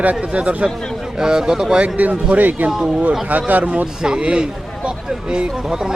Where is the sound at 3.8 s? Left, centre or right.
Right.